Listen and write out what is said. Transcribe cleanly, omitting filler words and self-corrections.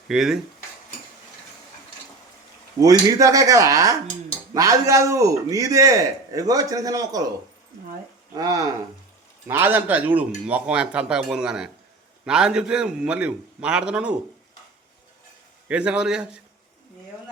ఏది? ఓ, ఇది నీ తలకాయ కదా, నాది కాదు, నీదే. ఎగో చిన్న చిన్న మొక్కలు. నాదంట చూడు, ముఖం ఎంత అంతగా పోను. కానీ నాదని చెప్తే మళ్ళీ మాట్లాడుతున్నావు నువ్వు. ఏం సంగతులు? ఏముంది?